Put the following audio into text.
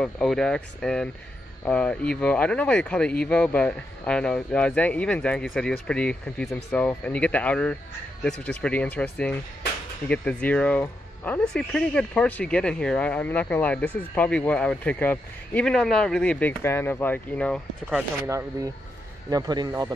Of Odex and Evo. I don't know why they call it Evo, but I don't know. Even Zanki said he was pretty confused himself. And you get the outer, this, which is pretty interesting. You get the Zero. Honestly, pretty good parts you get in here. I'm not gonna lie, this is probably what I would pick up. Even though I'm not really a big fan of, like, you know, Takara Tomy not really, you know, putting all the